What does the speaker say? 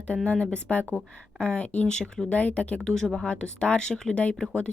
На небезпеку інших людей, так як дуже багато старших людей приходить.